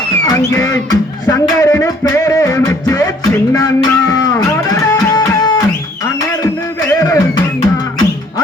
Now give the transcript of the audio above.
அங்கே சங்கரனு பேரு வச்சு சின்னண்ணா. அண்ணர்னு பேரு சொன்னா.